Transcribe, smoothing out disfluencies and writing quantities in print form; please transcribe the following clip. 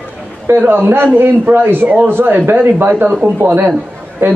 Pero ang non-infra is also a very vital component. And